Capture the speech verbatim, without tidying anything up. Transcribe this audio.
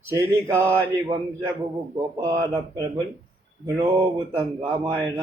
Chelikani వంశభువు Gopala ప్రభున్ బ్రోవుతన్ Ramayana.